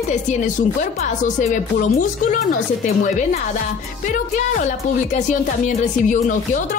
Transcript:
Tienes un cuerpazo, se ve puro músculo, no se te mueve nada. Pero claro, la publicación también recibió uno que otro.